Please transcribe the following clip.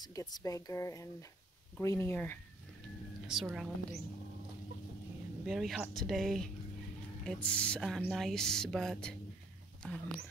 Gets bigger and greenier surrounding. And very hot today. It's nice, but